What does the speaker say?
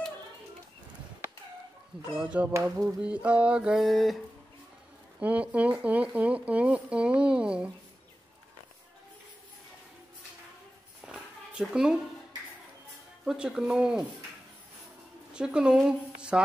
राजा बाबू भी आ गए। चिकनू, ओ चिकनू, चिकनू।